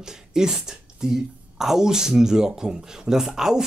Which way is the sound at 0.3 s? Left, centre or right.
Centre.